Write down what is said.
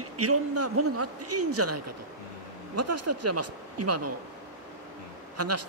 いろんなものがあっていいんじゃないかと。私たちは今の話した。